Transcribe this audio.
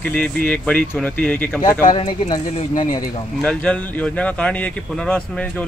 के लिए भी एक बड़ी चुनौती है कि कम से कम। कारण है कि नल जल योजना नहीं आ रही गाँव में? नल जल योजना का कारण ये है कि पुनर्वास में जो